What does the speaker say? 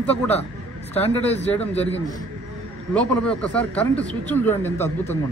అంతా కూడా స్టాండర్డైజ్ చేయడం జరిగింది. లోపల పోయి ఒక్కసారి కరెంటు స్విచ్లు చూడండి ఎంత అద్భుతంగా.